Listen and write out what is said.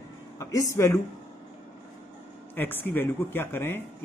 अब इस value x की वैल्यू को क्या करें?